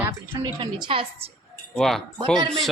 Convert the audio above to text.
આપણી ઠંડી ઠંડી છાશ છે. વાહ, ખૂબ.